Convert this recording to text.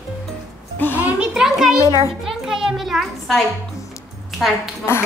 É, me tranca aí. Melhor. Me tranca aí, é melhor. Sai. Sai.